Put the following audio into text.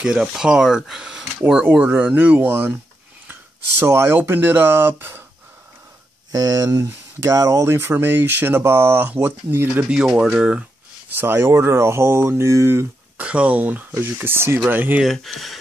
It apart or order a new one. So I opened it up and got all the information about what needed to be ordered. So I ordered a whole new cone, as you can see right here.